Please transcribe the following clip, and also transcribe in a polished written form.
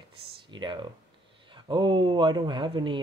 You know, oh, I don't have any.